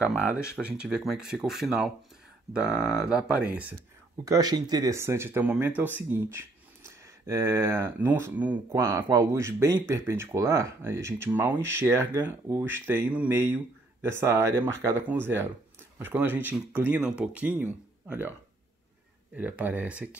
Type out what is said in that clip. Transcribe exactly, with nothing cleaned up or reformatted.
Camadas para a gente ver como é que fica o final da, da aparência. O que eu achei interessante até o momento é o seguinte: é, num, num, com, a, com a luz bem perpendicular, aí a gente mal enxerga o stain no meio dessa área marcada com zero. Mas quando a gente inclina um pouquinho, olha, ó, ele aparece aqui.